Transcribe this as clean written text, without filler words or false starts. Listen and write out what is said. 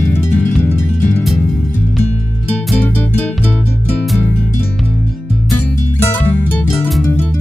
(no speech)